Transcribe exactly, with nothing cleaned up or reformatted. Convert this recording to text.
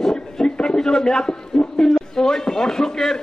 শিক্ষার্থী হিসেবে মেয়াদ উত্তীর্ণ। ওই ধর্ষকের।